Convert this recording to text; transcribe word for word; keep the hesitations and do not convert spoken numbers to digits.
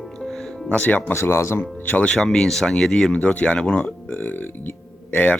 Nasıl yapması lazım? Çalışan bir insan yedi yirmi dört, yani bunu e, eğer